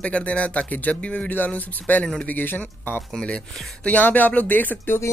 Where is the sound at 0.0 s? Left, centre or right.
Centre.